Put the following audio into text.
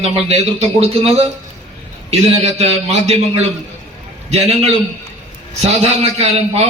നമ്മൾ നേതൃത്വം കൊടുക്കുന്നത്. ഇതിനകത്ത് മാധ്യമങ്ങളും ജനങ്ങളും സാധാരണക്കാരും.